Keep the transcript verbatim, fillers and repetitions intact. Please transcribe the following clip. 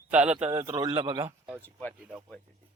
चालत चालत रोडला बघा. गावची पाटी दाखवायची.